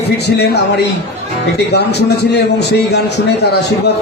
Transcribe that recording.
ফিরছিলেন, আমার এই একটি গান শুনেছিলেন এবং সেই গান শুনে তার আশীর্বাদ।